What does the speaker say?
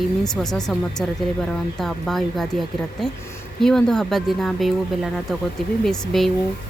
Means ಹೊಸ ಸಂವತ್ಸರದಲ್ಲಿ ಬರುವಂಥ ಹಬ್ಬ ಯುಗಾದಿಯಾಗಿರುತ್ತೆ. ಈ ಒಂದು ಹಬ್ಬದ ದಿನ ಬೇವು ಬೆಲ್ಲನ ತಗೋತೀವಿ. ಬೇವು.